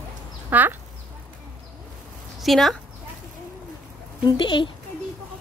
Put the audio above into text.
Ha? Sino? Hindi eh.